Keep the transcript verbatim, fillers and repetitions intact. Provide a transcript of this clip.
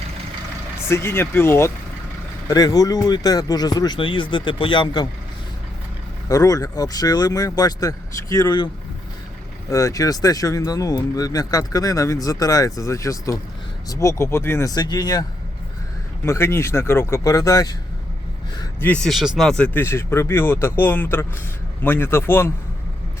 Сидіння пілот. Регулюєте, дуже зручно їздити по ямкам. Руль обшили ми, бачите, шкірою. Е, Через те, що він, ну, м'яка тканина, він затирається зачасту. Збоку подвійне сидіння, механічна коробка передач, двісті шістнадцять тисяч пробігу, тахометр, магнітофон.